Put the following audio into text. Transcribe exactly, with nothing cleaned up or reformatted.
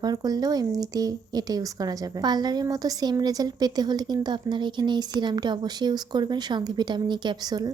করলেও এমনিতেই এটা ইউজ করা যাবে। পার্লারের মতো সেম রেজাল্ট পেতে হলে কিন্তু আপনারা এখানে এই সিরামটি অবশ্যই ইউজ করবেন, সঙ্গে vitamin E capsule.